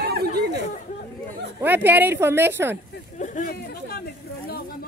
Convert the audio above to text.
Wewe peana information.